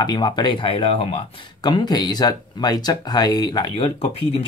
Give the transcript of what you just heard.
邊畫俾你睇啦，好嘛？咁其實咪即係嗱，如果個 P 點。